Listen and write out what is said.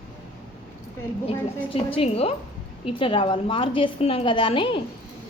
ఇట్లా స్టిచ్చింగ్ ఇట్లా రావాలి. మార్క్ చేసుకున్నాం కదా అని.